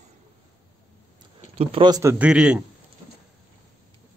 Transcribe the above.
Тут просто дырень.